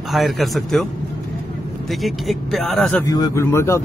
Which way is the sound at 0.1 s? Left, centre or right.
Centre.